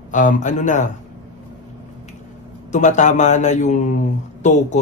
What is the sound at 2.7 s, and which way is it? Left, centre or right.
Speech, left.